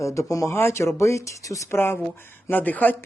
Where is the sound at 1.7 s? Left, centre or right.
Left.